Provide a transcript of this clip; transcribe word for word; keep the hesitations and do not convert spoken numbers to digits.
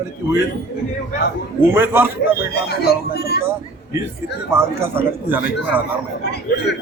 होईल, उमेदवार सुद्धा भेटणार नाही लढवण्याकरता. ही स्थिती महाविकास आघाडीची झाल्याशिवाय राहणार नाही.